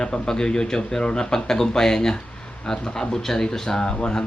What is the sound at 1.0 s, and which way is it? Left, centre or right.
Speech, left.